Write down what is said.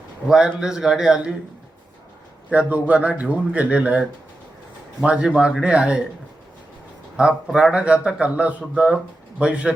Wireless गाडी आली, त्या दोघांना घेऊन गेलेल्या आहेत. माझी मागणी आहे, हा प्राणघातक हल्लासुद्धा भविष्य.